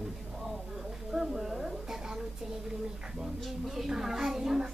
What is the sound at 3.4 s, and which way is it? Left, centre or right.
Music, centre.